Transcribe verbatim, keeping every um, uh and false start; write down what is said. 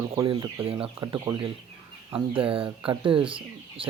கோழிகள் இருக்குது பார்த்தீங்களா, கட்டு கோழிகள். அந்த கட்டு.